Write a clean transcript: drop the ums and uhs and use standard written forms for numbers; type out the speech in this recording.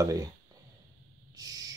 Väliin.